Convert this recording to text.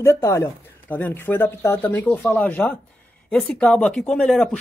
Detalhe, ó. Tá vendo que foi adaptado também, que eu vou falar já. Esse cabo aqui, como ele era pro